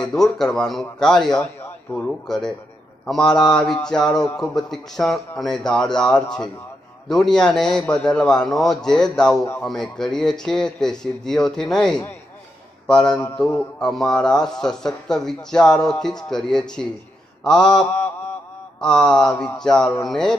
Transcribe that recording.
દૂર કરવાનું કાર્ય પૂરું કરે. અમારા વિચારો ખૂબ તીક્ષ્ણ અને ધારદાર છે. દુનિયાને બદલવાનો જે દાવો અમે કરીએ છીએ તે સિદ્ધિઓથી નહીં, પરંતુ અમારા સશક્ત વિચારોથી જ કરીએ છીએ. આપ આ વિચારોને